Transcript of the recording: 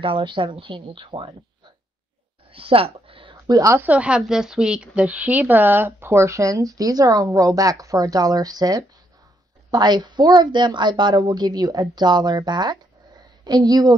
$1.17 each one. So we also have this week the Sheba portions. These are on rollback for $1.06. Buy 4 of them, Ibotta will give you $1 back, and you will